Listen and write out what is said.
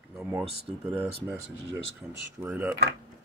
No more stupid ass messages, just come straight up.